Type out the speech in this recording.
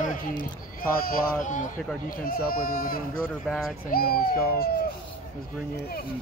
Energy, talk a lot, pick our defense up, whether we're doing good or bad, saying, let's go, let's bring it. And